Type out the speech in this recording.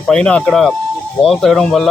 పైన అక్కడ వాల్ తెగడం వల్ల.